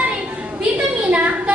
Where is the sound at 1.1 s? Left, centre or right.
Right.